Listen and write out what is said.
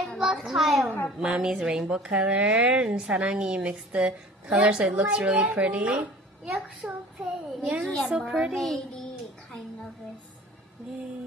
Rainbow color. Mommy's rainbow color, and Sarangi mixed the color so it looks really pretty. Looks so pretty. Yeah, so pretty. Kind of is. Yay.